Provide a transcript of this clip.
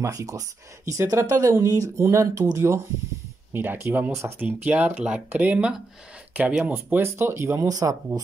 Mágicos. Y se trata de unir un anturio. Mira, aquí vamos a limpiar la crema que habíamos puesto y vamos a